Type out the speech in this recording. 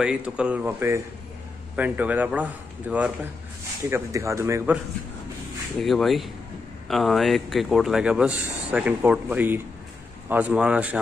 भाई तो कल वहाँ पे पेंट हो गया था अपना दीवार पे, ठीक है। अभी दिखा दूँ मैं एक बार। देखिए भाई, एक कोट लग गया बस, सेकंड कोट भाई आज मारा।